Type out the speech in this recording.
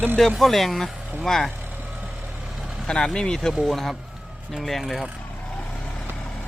เดิมๆก็แรงนะผมว่า ขนาดไม่มีเทอร์โบนะครับ ยังแรงเลยครับ